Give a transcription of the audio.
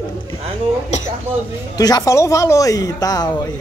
Ah, no charmosinho. Tu já falou o valor aí, tá? Aí.